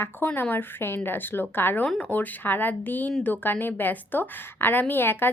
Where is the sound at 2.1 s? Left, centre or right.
Left.